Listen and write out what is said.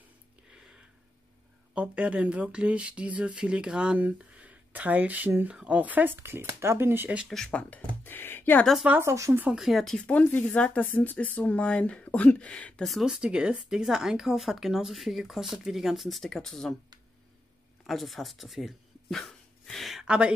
Ob er denn wirklich diese filigranen Teilchen auch festklebt. Da bin ich echt gespannt. Ja, das war es auch schon von Kreativ Bunt. Wie gesagt, das ist so mein... Und das Lustige ist, dieser Einkauf hat genauso viel gekostet wie die ganzen Sticker zusammen. Also fast so viel. Aber